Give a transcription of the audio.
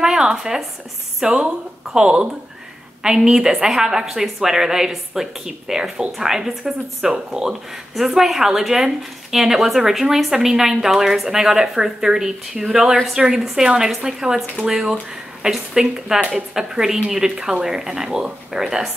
My office, so cold. I need this. I have actually a sweater that I just like keep there full time just because it's so cold. This is by Halogen, and it was originally $79 and I got it for $32 during the sale, and I just like how it's blue. I just think that it's a pretty muted color and I will wear this.